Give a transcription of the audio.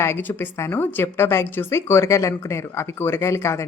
Bag చూపిస్తాను. Zepto bag చూసి కూరగాయలు అనుకున్నారు. అవి కూరగాయలు కాదండి.